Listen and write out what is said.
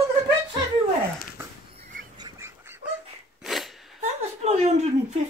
Look at the bits everywhere. Look, that was bloody 150.